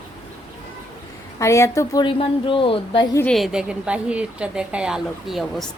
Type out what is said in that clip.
আর এত পরিমাণ রোদ বাহিরে, দেখেন বাহিরেরটা দেখায় আলো কি অবস্থা।